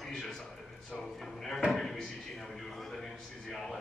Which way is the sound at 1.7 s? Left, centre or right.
Centre.